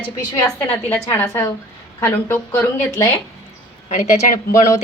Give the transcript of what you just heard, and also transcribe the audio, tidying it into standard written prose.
पिशवी असते ना, तिला छान असं खालून टोक करून घेतलंय आणि त्याच्याने बनवते.